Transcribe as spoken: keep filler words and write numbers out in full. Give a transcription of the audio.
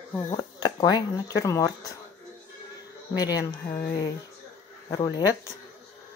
Вот такой натюрморт. Меренговый рулет.